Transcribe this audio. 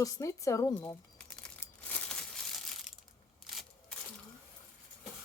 Брусниця руно.